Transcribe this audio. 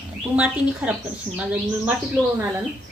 तू मातीने खराब करशील. माझं मातीत लोळून आला ना.